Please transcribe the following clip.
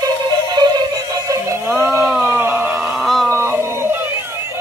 Wow.